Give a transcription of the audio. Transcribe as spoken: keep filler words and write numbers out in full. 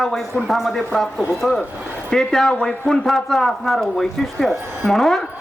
वैकुंठामध्ये प्राप्त होतं. हे त्या वैकुंठाचं असणारं वैशिष्ट्य. म्हणून.